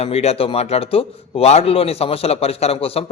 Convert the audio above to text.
మీడియాతో మాట్లాడుతూ వార్డులోని సమస్యల పరిష్కారం కోసం.